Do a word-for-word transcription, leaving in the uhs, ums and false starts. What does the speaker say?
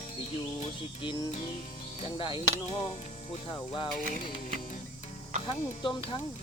สิอยู่สิกิน จังใดน้อผู้เฒ่าเว้า ทั้งจมทั้ง